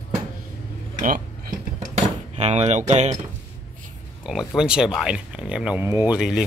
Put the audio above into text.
Đó. Hàng này là ok. Có mấy cái bánh xe bãi này, anh em nào mua thì liên.